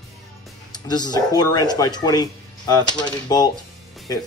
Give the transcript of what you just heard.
This is a 1/4 inch by 20 threaded bolt. It